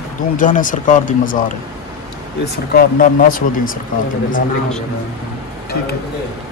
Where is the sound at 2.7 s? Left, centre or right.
Left.